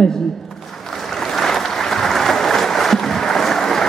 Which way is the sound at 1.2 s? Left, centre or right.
Centre.